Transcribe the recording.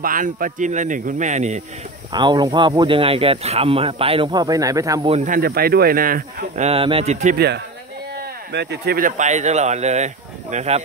บาลประจินอะไรหนึ่งคุณแม่นี่ เอาหลวงพ่อพูดยังไงแกทำไปหลวงพ่อไปไหนไปทำบุญท่านจะไปด้วยนะ แม่จิตทิพย์เนี่ย แม่จิตทิพย์จะไปตลอดเลยนะครับ